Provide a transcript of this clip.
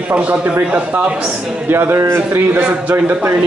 From Conti Break that tops. The other three doesn't join the tourney.